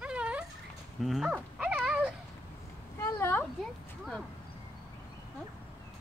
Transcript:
Oh, hello. Hello. Just talk. Huh?